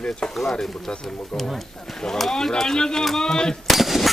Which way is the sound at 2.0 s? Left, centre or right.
Left.